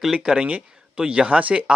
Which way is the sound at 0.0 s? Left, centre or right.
Centre.